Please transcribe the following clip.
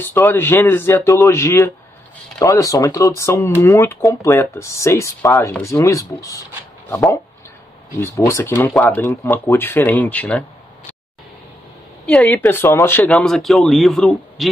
História, Gênesis e a Teologia. Então, olha só, uma introdução muito completa, 6 páginas e um esboço, tá bom? O esboço aqui num quadrinho com uma cor diferente, né? E aí, pessoal, nós chegamos aqui ao livro de